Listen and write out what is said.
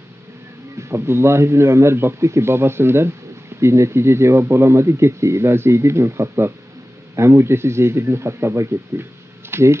Abdullah ibn Ömer baktı ki babasından bir netice cevap olamadı, gitti. İlâ Zeyd ibn Hattab. Emucesi Zeyd ibn Hattab'a gitti. Zeyd.